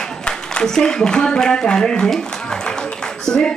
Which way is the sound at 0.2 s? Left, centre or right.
Centre.